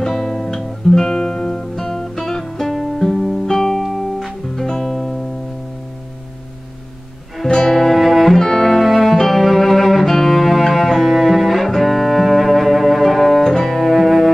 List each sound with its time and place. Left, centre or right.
0.0 s guitar: centre
2.7 s music: centre
3.0 s guitar: centre
3.4 s music: centre
3.9 s music: centre
4.6 s music: centre
7.4 s music: centre
8.4 s music: centre
8.7 s music: centre